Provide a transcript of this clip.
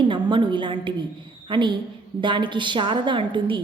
నమ్మను ఇలాంటివి అని. దానికి శారద అంటుంది.